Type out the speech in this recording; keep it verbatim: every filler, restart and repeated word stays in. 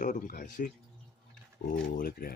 Got them, guys. See? Oh, look at that.